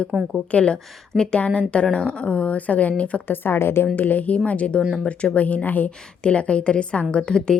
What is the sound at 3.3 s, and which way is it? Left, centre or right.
Speech, left.